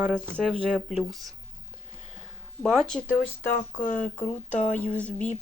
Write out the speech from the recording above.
Це вже плюс. Бачите, ось так круто USB.